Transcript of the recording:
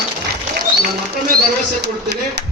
ನಾನು ಮತ್ತೊಮ್ಮೆ ಭರವಸೆ ಕೊಡ್ತೀನಿ.